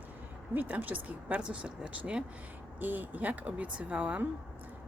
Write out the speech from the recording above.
Witam wszystkich bardzo serdecznie i jak obiecywałam,